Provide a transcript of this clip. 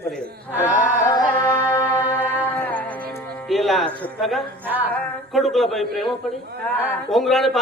ఇలా చెప్పగా కొడుకులపై ప్రేమ పడి ఉంగరాన్ని.